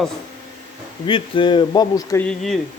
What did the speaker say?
Від бабушка її.